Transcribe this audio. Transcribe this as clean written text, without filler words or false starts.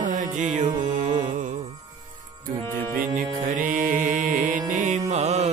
जियो, तुझ बिन खरे ने।